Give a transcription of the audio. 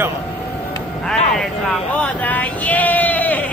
哎，掌握的耶！